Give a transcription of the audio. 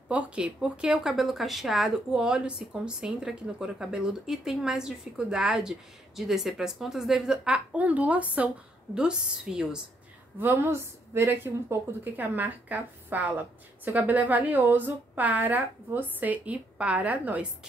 Por quê? Porque o cabelo cacheado, o óleo se concentra aqui no couro cabeludo e tem mais dificuldade de descer para as pontas devido à ondulação dos fios. Vamos ver aqui um pouco do que a marca fala. Seu cabelo é valioso para você e para nós.